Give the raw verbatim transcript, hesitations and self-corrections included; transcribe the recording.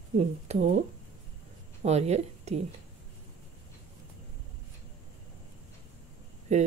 दो और ये तीन। फिर।